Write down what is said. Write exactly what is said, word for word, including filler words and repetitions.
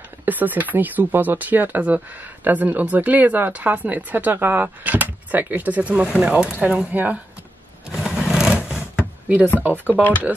Ist das jetzt nicht super sortiert. Also da sind unsere Gläser, Tassen et cetera. Ich zeige euch das jetzt nochmal von der Aufteilung her, wie das aufgebaut ist.